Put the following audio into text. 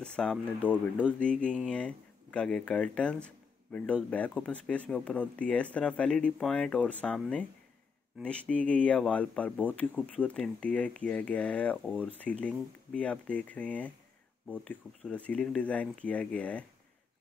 सामने दो विंडोज़ दी गई हैं, उनका आगे curtains, Windows back open space में ओपन होती है। इस तरफ LED point और सामने निश दी गई है। वाल पर बहुत ही खूबसूरत इंटीरियर किया गया है और सीलिंग भी आप देख रहे हैं, बहुत ही खूबसूरत सीलिंग डिज़ाइन किया गया है।